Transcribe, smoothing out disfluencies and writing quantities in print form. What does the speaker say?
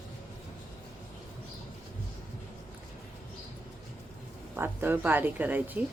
पातळ बारीक करायची.